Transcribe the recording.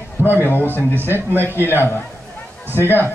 Промила 80 на 1000. Сега.